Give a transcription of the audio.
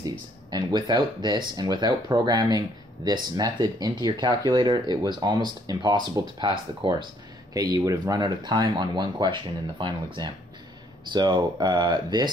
And without this, and without programming this method into your calculator, it was almost impossible to pass the course. Okay, you would have run out of time on one question in the final exam. So this